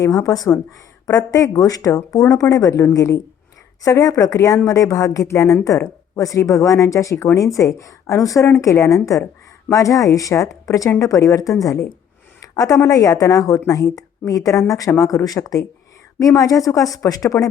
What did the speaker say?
तेव्हापासून प्रत्येक गोष्ट पूर्णपणे बदलून गेली. सगळ्या प्रक्रियांमध्ये भाग घेतल्यानंतर व श्री भगवानांच्या शिकवणींचे अनुसरण केल्यानंतर माझ्या आयुष्यात प्रचंड परिवर्तन झाले. आता मला यातना होत नाहीत. मी इतरांना क्षमा करू शकते. मी माझ्या चुका स्पष्टपणे.